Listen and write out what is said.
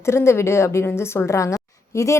திருந்த விடு அப்படின்னு வந்து சொல்கிறாங்க. இதே.